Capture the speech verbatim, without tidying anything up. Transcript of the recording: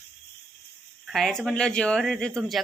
खायचं म्हणलं जीवावर येते तुमच्या.